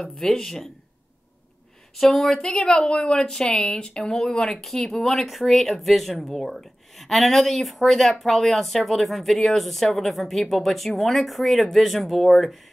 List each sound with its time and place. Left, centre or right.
0.0 s speech: centre
2.0 s speech: centre
2.4 s speech: centre
5.0 s speech: centre